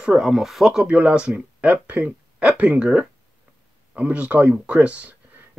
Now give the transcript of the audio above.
I'm gonna fuck up your last name. Eppinger. I'm gonna just call you Chris.